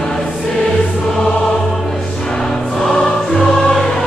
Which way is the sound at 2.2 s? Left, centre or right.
Centre.